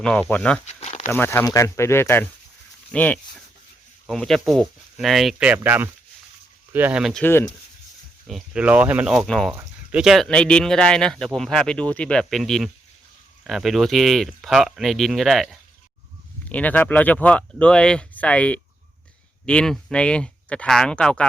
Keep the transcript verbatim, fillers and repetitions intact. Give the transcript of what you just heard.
หน่อก่อนเนาะเรามาทำกันไปด้วยกัน นี่ ผมจะปลูกในแกลบดำ เพื่อให้มันชื้น นี่รอให้มันออกหน่อหรือจะในดินก็ได้นะเดี๋ยวผมพาไปดูที่แบบเป็นดิน อ่าไปดูที่เพาะในดินก็ได้ นี่นะครับ เราจะเพาะโดยใส่ ดินในกระถางเก่าๆ